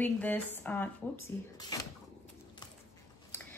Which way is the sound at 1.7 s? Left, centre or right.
Centre.